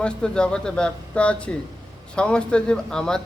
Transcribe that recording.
সমস্ত জগতে ব্যাপ্ত আছি, সমস্ত জীব আমার।